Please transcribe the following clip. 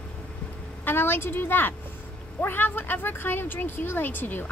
And I like to do that. Or have whatever kind of drink you like to do.